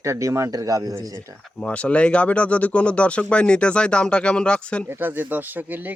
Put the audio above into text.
একটা ডিমান্ডের গাভী হয়েছে এটা। মাশাআল্লাহ, এই গাভীটা যদি কোনো দর্শক ভাই নিতে চায় দামটা কেমন রাখছেন? এটা যে দর্শকের।